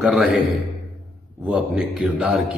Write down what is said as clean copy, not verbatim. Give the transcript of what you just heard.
कर रहे हैं वो अपने किरदार की।